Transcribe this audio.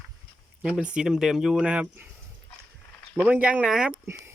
ยังเป็นสีเดิมๆอยู่นะครับ มาเบิ่งยางหนาครับ